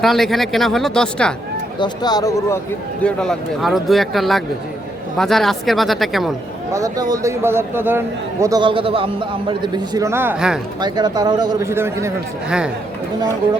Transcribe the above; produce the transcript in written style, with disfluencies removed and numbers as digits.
তাহলে এখানে কেনা হলো 10টা। 10টা, আরো গরু আর কি দু একটা লাগবে। আরো দু একটা লাগবে। বাজার, আজকের বাজারটা কেমন? বাজারটা বলতে কি, বাজারটা ধরেন গতকালকে তো আমবাড়িতে বেশি ছিল না, পাইকাররা তাড়াহুড়া করে বেশি দামে কিনে ফেলছে। এই জন্য এখন গরুটা।